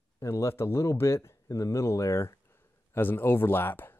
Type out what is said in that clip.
and left a little bit in the middle there as an overlap.